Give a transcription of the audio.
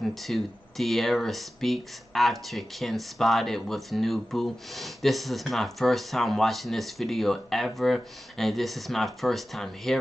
To De'Ara Speaks after Ken spotted with new boo. This is my first time watching this video ever, and this is my first time hearing.